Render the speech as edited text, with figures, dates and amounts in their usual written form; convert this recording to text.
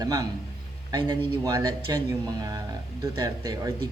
Malamang ay naniniwala dyan yung mga Duterte or.